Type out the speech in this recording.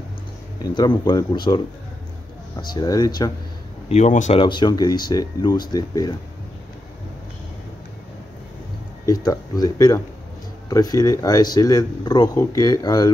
Entramos con el cursor hacia la derecha y vamos a la opción que dice luz de espera. Esta luz de espera refiere a ese LED rojo que al